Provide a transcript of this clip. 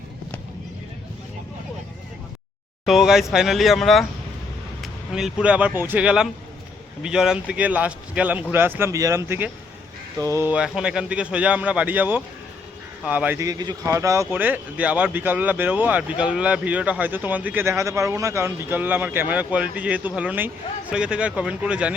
তো guys, finally আমরা নীলপুরে আবার পৌঁছে গেলাম। বিজয়রাম থেকে লাস্ট গেলাম, ঘুরে আসলাম বিজয়রাম থেকে। তো এখন এখান থেকে সোজা আমরা বাড়ি যাব, আর বাড়ি থেকে কিছু খাওয়া দাওয়া করে দিয়ে আবার বিকালবেলা বেরোবো। আর বিকালবেলা ভিডিওটা হয়তো তোমাদেরকে দেখাতে পারবো না, কারণ বিকালবেলা আমার ক্যামেরা কোয়ালিটি যেহেতু ভালো নেই। লেগে থেকে আর কমেন্ট করে জানি।